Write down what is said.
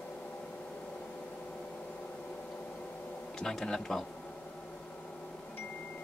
9, 10, 11, 12.